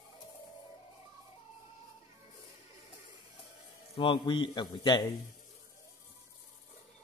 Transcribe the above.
Smoke weed every day.